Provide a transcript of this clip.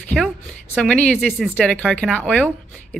Kill. So I'm going to use this instead of coconut oil.